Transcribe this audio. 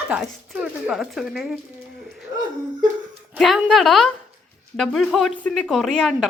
കഷ്ടമുണ്ട് പടച്ചോനെ. ഞാൻ എന്താടാ ഡബിൾ ഹോട്ട്സിന്റെ കൊറിയാണ്ടർ.